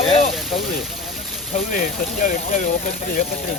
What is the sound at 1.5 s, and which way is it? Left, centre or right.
Speech, left.